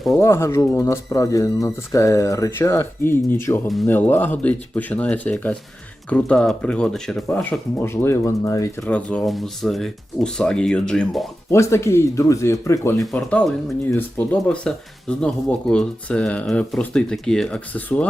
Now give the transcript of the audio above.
Полагоджу, насправді натискає рычаг і нічого не лагодить. Починається якась крута пригода черепашок, можливо, навіть разом з Усагі Йоджимбо. Ось такий, друзі, прикольний портал, він мені сподобався. З одного боку, це простий такий аксесуар.